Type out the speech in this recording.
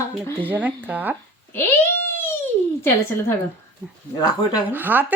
দুজনে কার? এই চলো চলো ধরো। রাখো এটা এখানে। হাতে।